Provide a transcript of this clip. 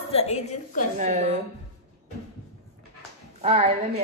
The easiest question. No. All right, let me